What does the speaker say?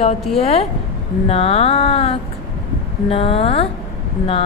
होती है? नाक। न।